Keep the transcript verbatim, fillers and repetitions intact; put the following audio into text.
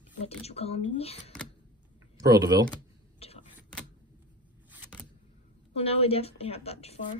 What did you call me? Pearl DeVille. Jafar. Well, now we definitely have that Jafar.